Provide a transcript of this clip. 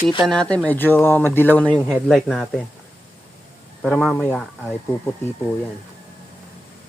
Kita natin medyo madilaw na yung headlight natin. Pero mamaya ay puputi po yan.